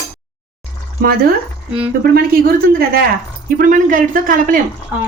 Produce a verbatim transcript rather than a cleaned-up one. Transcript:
మధు, ఇప్పుడు మనకి ఎగురుతుంది కదా, ఇప్పుడు మనం గరిటతో కలపలేం.